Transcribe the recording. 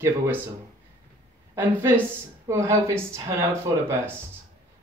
Give a whistle. And this will help things turn out for the best.